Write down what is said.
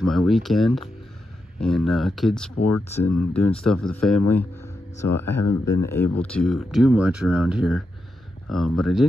My weekend and kids sports and doing stuff with the family, so I haven't been able to do much around here. But I did.